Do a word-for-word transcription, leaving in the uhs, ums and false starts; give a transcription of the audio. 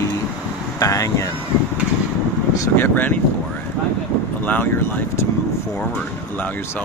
Banging. So get ready for it. Allow your life to move forward. Allow yourself.